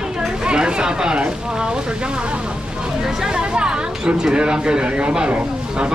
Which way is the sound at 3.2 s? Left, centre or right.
Centre.